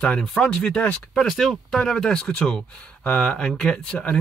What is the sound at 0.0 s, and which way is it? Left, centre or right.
Speech, centre.